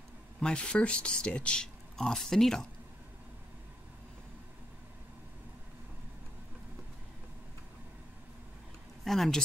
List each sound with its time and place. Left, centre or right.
0.4 s speech: centre
9.0 s speech: centre